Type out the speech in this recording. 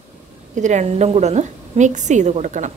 ഇത് രണ്ടും കൂടെ ഒന്ന് മിക്സ് ചെയ്ത് കൊടുക്കണം.